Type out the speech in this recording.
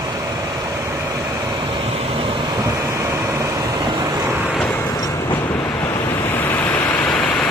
(no speech)